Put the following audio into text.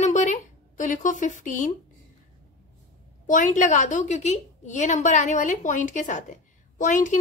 Number है तो लिखो 15, पॉइंट लगा दो क्योंकि ये नंबर आने वाले पॉइंट के साथ है। पॉइंट के।